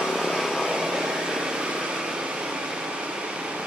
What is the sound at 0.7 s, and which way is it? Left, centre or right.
Vehicle, centre.